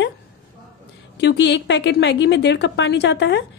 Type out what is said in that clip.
क्योंकि एक packet Maggi में 1.5 कप पानी जाता है।